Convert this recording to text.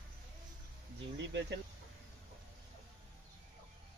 Jingli pe chen.